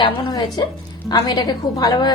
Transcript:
এমন হয়েছে। আমি এটাকে খুব ভালোভাবে